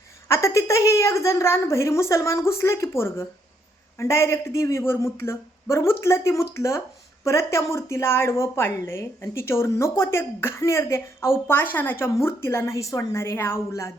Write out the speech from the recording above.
आता तिथंही एक जण रानभैरी मुसलमान घुसलं की पोरग आणि डायरेक्ट देवीवर मुतलं. बरं मुतलं ती मुतलं, परत त्या मूर्तीला आडवं पाडलंय आणि तिच्यावर नको ते घाणेरडे. अहो, पाषाणाच्या मूर्तीला नाही सोडणारे ह्या अवलाद.